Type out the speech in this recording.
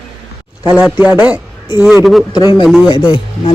കലാത്തിയുടെ ഈ ഒരു ഇത്രയും വലിയ ഇതേ.